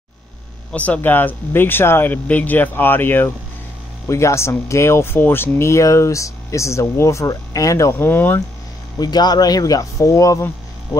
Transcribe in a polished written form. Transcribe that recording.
What's up, guys? Big shout out to Big Jeff Audio. We got some Gaelforce Neos. This is a woofer and a horn. We got right here, we got four of them.